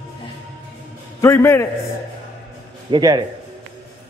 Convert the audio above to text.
3 minutes. Look at it.